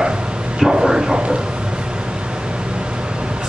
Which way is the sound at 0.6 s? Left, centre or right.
Centre.